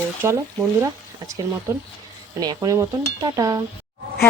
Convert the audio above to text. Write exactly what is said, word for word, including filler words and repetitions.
চলো বন্ধুরা, আজকের মতন, মানে এখনের মতন টাটা।